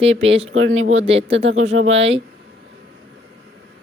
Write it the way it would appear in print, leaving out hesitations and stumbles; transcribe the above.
Paste করে নিব। দেখতে থাকো সবাই।